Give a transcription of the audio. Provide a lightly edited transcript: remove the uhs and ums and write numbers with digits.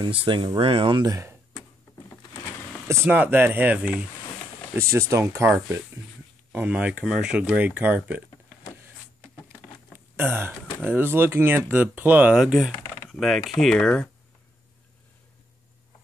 This thing around. It's not that heavy. It's just on carpet, on my commercial grade carpet. I was looking at the plug back here.